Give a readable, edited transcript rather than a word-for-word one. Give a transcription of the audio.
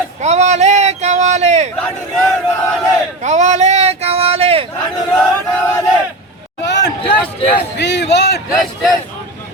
కావాలి, కావాలి, కావాలి, కావాలి. We want justice.